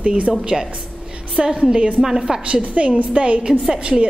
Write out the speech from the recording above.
These objects. Certainly, as manufactured things, they, conceptually.